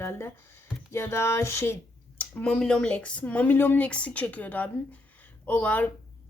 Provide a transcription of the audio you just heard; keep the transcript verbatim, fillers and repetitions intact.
Herhalde. Ya da şey, Mommy Long Legs. Mommy Long Legs'i çekiyordu abim. O var.